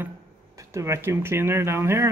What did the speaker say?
Put the vacuum cleaner down here.